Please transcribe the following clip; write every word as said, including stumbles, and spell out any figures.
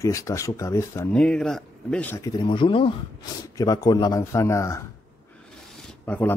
Aquí está su cabeza negra. ¿Ves? Aquí tenemos uno que va con la manzana, va con la